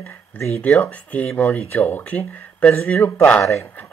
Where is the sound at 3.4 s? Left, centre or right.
Left.